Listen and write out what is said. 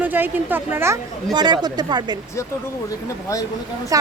অনুযায়ী কিন্তু আপনারা অর্ডার করতে পারবেন। যতটুকু এখানে ভয়ের কোনো কারণ।